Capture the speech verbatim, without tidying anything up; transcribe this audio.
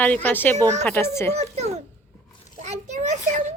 চারিপাশে বোম ফাটাচ্ছে।